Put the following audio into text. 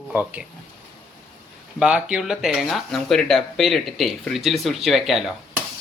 Okay, ബാക്കിയുള്ള തേങ്ങ നമുക്കൊരു ഡപ്പയിലിട്ടിട്ടേ ഫ്രിഡ്ജിൽ സൂക്ഷിച്ച് വെക്കാമല്ലോ.